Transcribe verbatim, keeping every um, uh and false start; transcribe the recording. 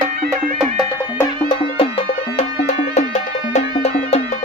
(no speech)